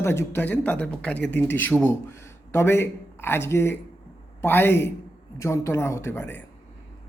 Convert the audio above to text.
যুক্ত আছেন তাদের পক্ষে আজকে দিনটি শুভ। তবে আজকে পায়ে যন্ত্রণা হতে পারে।